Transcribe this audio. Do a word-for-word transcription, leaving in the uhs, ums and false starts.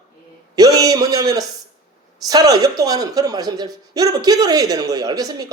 영이 뭐냐면 살아 역동하는 그런 말씀 될 수. 여러분, 기도를 해야 되는 거예요. 알겠습니까?